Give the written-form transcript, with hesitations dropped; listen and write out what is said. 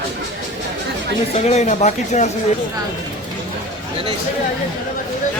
तुम्ही सगळे ना बाकीचे असं.